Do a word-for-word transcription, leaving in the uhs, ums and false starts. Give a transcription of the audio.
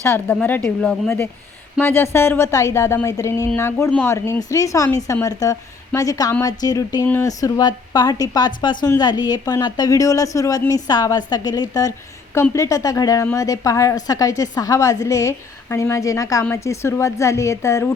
शारदा मराठी व्लॉगमध्ये माझ्या सर्व ताई, दादा, मैत्रिणींना गुड मॉर्निंग, श्री स्वामी समर्थ. माझी कामाची रुटीन सुरुवात पहाटे पाचपासून झाली आहे, पण आता व्हिडिओला सुरुवात मी सहा वाजता केली. तर कंप्लीट आता घड्याळामध्ये पहा सकाळचे सहा वाजले आणि माझे ना कामाची सुरुवात झाली आहे. तर.